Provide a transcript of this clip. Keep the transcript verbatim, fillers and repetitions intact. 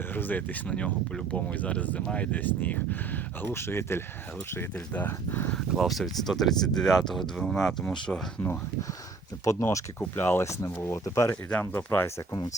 Грузитись на нього по-любому. І зараз зима, йде сніг. Глушитель, глушитель, да. Клався від сто тридцять дев'ятого двигуна, тому що, ну, подножки куплялись не було. Тепер йдемо до прайса, кому.